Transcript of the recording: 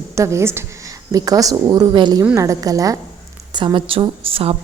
சுத்த waste. Because ஒரு வேலையும் நடக்கலை. சமைச்சோம்.